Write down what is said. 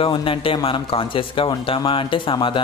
ఉందంటే మనం కాన్షియస్గా ఉంటామా అంటే సమాధానం.